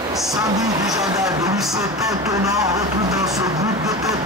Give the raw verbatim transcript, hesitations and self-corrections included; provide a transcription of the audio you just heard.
Sandy Dujardin de l'U C T Tournant, on retrouve dans ce groupe de tête.